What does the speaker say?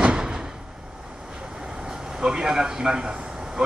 扉が閉まります。ご